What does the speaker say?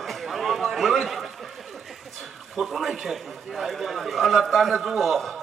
ખોટું નહીં કહેતી. અને અત્યારને જુઓ.